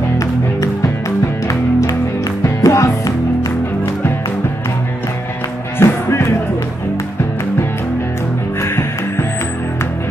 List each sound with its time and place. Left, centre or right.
1.5 s music: left
5.8 s music: left
8.5 s music: left